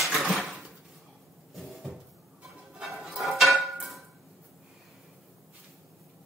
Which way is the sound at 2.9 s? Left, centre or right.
Centre.